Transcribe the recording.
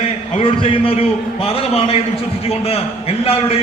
അവരോട് ചെയ്യുന്ന ഒരു ബാധകമാണ് എന്ന് വിശ്വസിച്ചുകൊണ്ട് എല്ലാവരുടെയും.